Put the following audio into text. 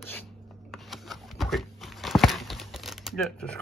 Quick. Yeah, just.